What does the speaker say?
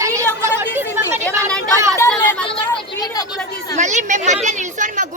మళ్ళీ మేము మధ్య నిల్చొని మా.